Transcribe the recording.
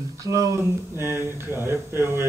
클라운의 그 아역 배우의.